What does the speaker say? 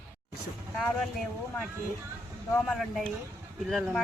కాలువలు లేవు మాకు, దోమలు ఉన్నాయి. పిల్లలు.